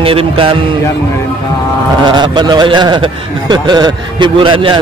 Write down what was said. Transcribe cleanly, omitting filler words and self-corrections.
Mengirimkan Ya, mengirimkan apa namanya hiburannya.